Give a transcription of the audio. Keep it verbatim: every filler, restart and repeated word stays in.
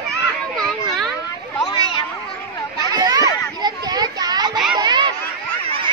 Ngon hả? Bộ ai làm cũng không được. Lên kìa, trời, lên kìa.